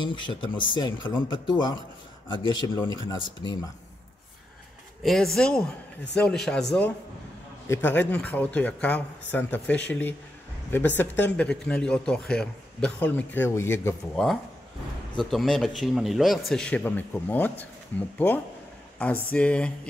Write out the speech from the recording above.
כשאתה נוסע עם חלון פתוח, הגשם לא נכנס פנימה. זהו לשעה זו. אפרד ממך אוטו יקר, סנטה פה שלי, ובספטמבר אקנה לי אוטו אחר. בכל מקרה הוא יהיה גבוה. זאת אומרת שאם אני לא ארצה 7 מקומות, כמו פה, אז.